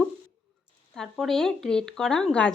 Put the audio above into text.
তারপরে গ্রেট করা গাজর।